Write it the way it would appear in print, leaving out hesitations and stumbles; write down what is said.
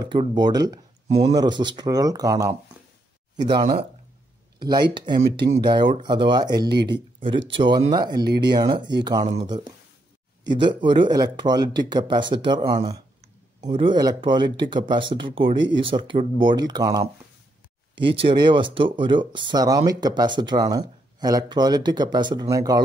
Circuit ബോർഡിൽ 3 റെസിസ്റ്ററുകൾ കാണാം. ഇതാണ് light emitting diode അഥവാ LED. ഒരു ചുവന്ന LED ആണ് ഈ കാണുന്നത്. ഇത് ഒരു ഇലക്ട്രോലിറ്റിക് കപ്പാസിറ്റർ ആണ്. ഒരു ഇലക്ട്രോലിറ്റിക് കപ്പാസിറ്റർ കൂടി ഈ സർക്യൂട്ട് ബോർഡിൽ കാണാം. ഈ ചെറിയ വസ്തു ഒരു സെറാമിക് കപ്പാസിറ്ററാണ്. ഇലക്ട്രോലിറ്റിക് കപ്പാസിറ്ററിനേക്കാളും.